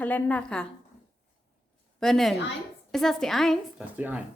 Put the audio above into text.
Kalender ค่ะ เบอร์ 1 Ist das die Eins? Das ist die Eins.